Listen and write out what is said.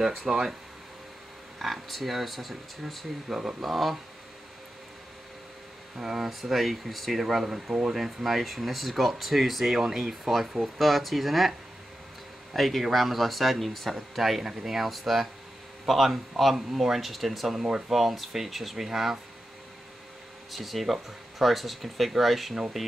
Looks like Aptio setup utility, blah blah blah. So there you can see the relevant board information. This has got two Xeon E5 430s in it. 8 gig of RAM, as I said, and you can set the date and everything else there. But I'm more interested in some of the more advanced features we have. So you see you've got processor configuration, all the